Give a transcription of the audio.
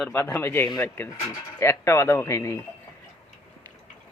বাদাম এই যে এখানে রাখতে দিচ্ছি, একটা বাদামও খাই নাই।